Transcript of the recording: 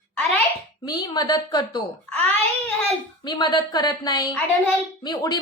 I write. मी मदत करतो. I help. मी मदत करत नाही. I don't help. मी उडी.